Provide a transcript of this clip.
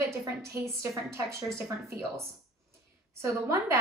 Different tastes, different textures, different feels. So the one